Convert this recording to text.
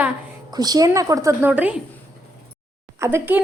ಖುಷಿಯನ್ನು ಕೊಡ್ತದೆ ನೋಡ್ರಿ. ಅದಕ್ಕೆ.